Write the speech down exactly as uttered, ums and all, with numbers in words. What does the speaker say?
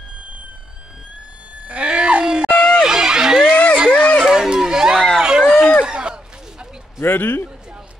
Ready?